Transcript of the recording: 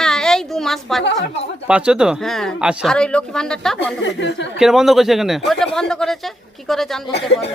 হ্যাঁ, এই 2 মাস পাচ্ছি। পাচ্ছ তো? হ্যাঁ। আচ্ছা। আর ওই লক্ষ্মী ভান্ডারটা বন্ধ করে দিয়েছে। কেন বন্ধ করেছে এখানে? ওইটা বন্ধ করেছে, কি করে জানবো কে বন্ধ।